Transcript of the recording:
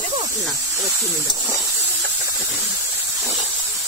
না, এবার চিনি দাও।